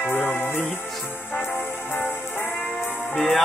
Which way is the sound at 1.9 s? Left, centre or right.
Left.